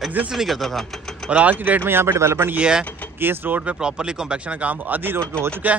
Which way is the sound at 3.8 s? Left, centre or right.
Centre.